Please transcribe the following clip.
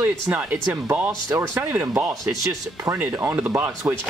It's not. It's embossed, or it's not even embossed. It's just printed onto the box, which